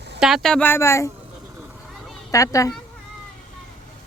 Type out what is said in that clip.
Tata, bye bye, tata.